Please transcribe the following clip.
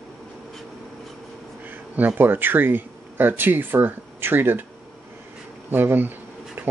I'm going to put a T for treated. 11,